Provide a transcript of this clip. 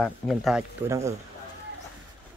Hiện tại tôi đang ở.